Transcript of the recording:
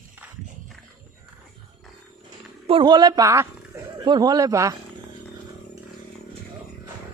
ปวดหัวเลยป๋า ปวดหัวเลยป๋า